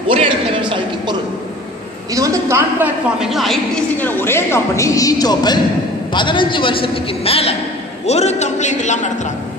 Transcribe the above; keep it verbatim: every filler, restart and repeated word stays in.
ஒரே இடத்துல விவசாயிக்கு பொருள். இது வந்து கான்ட்ராக்ட் ஃபார்மிங்ல ஐடிசிங்கிற ஒரே கம்பெனி ஈச்சோப்பல் பதினஞ்சு வருஷத்துக்கு மேல ஒரு கம்ப்ளைண்ட் இல்லாமல் நடத்துறாங்க.